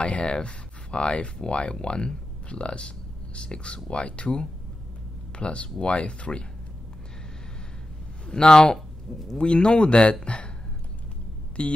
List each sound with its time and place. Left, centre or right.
0.2 s speech: left
8.3 s speech: left
8.7 s speech: centre
9.4 s speech: left
11.6 s speech: left